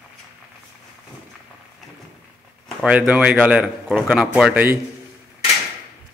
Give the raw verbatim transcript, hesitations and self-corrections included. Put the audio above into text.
Ó, Edão aí, galera, colocando a porta aí.